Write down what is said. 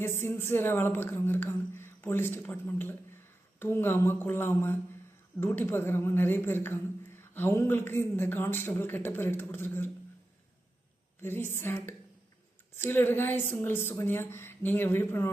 சின்சியராக வேலை பார்க்குறவங்க இருக்காங்க போலீஸ் டிபார்ட்மெண்ட்டில். தூங்காமல் கொள்ளாமல் டியூட்டி பார்க்குறவங்க நிறைய பேர் இருக்காங்க. அவங்களுக்கு இந்த கான்ஸ்டபிள் கெட்ட பேர் எடுத்து கொடுத்துருக்காரு. Very sad. சீலர் guys, உங்கள் சுகன்யா. நீங்கள் விழிப்புணர்வு.